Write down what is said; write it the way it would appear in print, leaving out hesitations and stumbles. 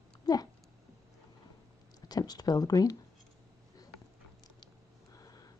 Yeah. Attempts to build the green.